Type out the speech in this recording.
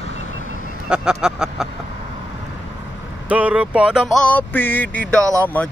Terpadam api di dalam.